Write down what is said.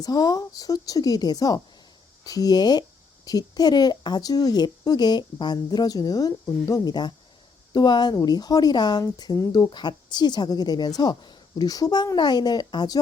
수축이 돼서 뒤에 뒤태를 아주 예쁘게 만들어주는 운동입니다. 또한 우리 허리랑 등도 같이 자극이 되면서 우리 후방 라인을 아주